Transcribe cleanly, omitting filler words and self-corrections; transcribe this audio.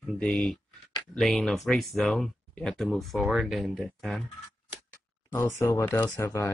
In the lane of RaceZone, you have to move forward and then. Also, what else have I?